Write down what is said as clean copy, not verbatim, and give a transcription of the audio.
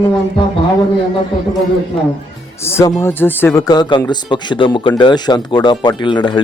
ಅನ್ನುವಂಥ ಭಾವನೆಯನ್ನ ತೊಟ್ಟುಕೋಬೇಕು ನಾವು. ಸಮಾಜ ಸೇವಕ, ಕಾಂಗ್ರೆಸ್ ಪಕ್ಷದ ಮುಖಂಡ ಶಾಂತಗೌಡ ಪಾಟೀಲ್ ನಡಹಳ್ಳಿ.